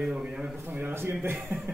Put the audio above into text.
Porque ya me he puesto a mirar la siguiente.